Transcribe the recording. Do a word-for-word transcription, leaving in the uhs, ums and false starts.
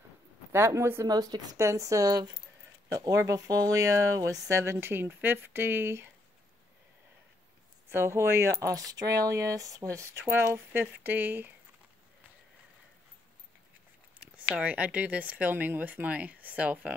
That one was the most expensive. The Orbifolia was seventeen fifty. The Hoya Australis was twelve fifty. Sorry, I do this filming with my cell phone.